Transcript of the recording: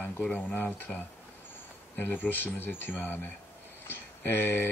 Ancora un'altra nelle prossime settimane.